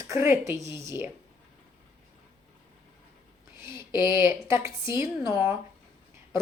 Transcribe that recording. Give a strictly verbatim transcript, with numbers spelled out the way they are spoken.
Відкрити її. Е, так цінно.